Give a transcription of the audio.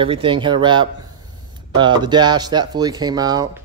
Everything had a wrap. The dash, that fully came out.